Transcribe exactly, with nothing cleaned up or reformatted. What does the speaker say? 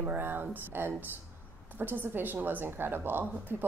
Around, and the participation was incredible. People